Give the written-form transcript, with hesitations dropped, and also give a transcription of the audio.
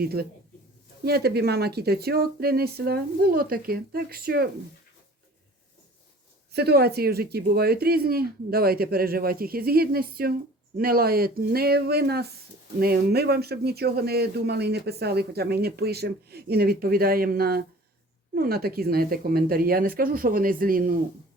Світле. Я тобі, мама, кіточок принесла. Було таке. Так що ситуації в житті бувають різні. Давайте переживати їх із гідністю. Не лаять не ви нас, не ми вам, щоб нічого не думали і не писали, хоча ми й не пишемо і не відповідаємо на такі, знаєте, коментарі. Я не скажу, що вони злі, ну.